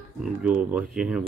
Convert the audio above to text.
जो बच्चे हैं।